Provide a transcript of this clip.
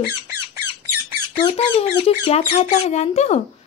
तोता जो है बच्चों क्या खाता है जानते हो?